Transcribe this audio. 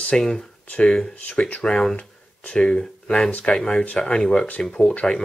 Seem to switch round to landscape mode, so it only works in portrait.